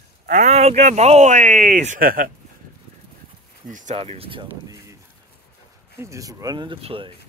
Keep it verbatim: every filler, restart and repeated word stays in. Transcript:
Oh, good boys! He thought he was coming to you. He's just running to play.